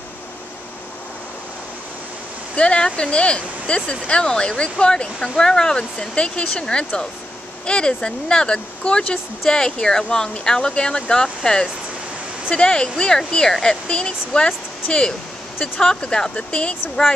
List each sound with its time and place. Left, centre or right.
2.5 s speech: centre